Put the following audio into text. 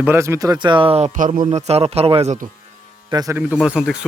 बऱ्याच मित्राच्या फार्मवरनं चारा फार वाया जातो, त्यासाठी मी तुम्हाला सांगतो एक.